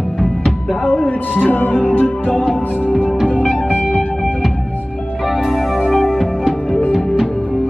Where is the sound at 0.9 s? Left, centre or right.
Left.